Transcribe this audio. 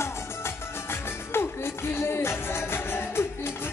मुख खिले।